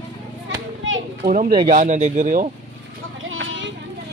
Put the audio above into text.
Unang di gaanan di diri oh. Okay.